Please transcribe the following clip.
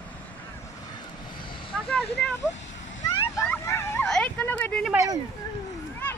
एक कना कोई नहीं मारो।